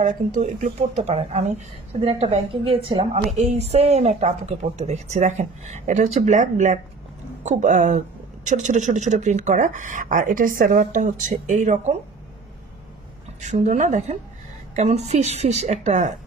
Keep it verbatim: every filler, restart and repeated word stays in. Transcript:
তারা কিন্তু এগুলো পড়তে পারেন। আমি সেদিন একটা ব্যাংকে গিয়েছিলাম, আমি এই সেম একটা আপুকে পড়তে দেখেছি। দেখেন, এটা হচ্ছে ব্ল্যাক, ব্ল্যাক খুব ছোট ছোট ছোট ছোট প্রিন্ট করা, আর এটার সালোয়ারটা হচ্ছে এই রকম সুন্দর না? দেখেন কেমন ফিশ ফিশ একটা।